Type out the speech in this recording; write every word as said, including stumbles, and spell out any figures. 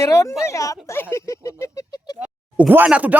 Ron ate. Ug wa na to.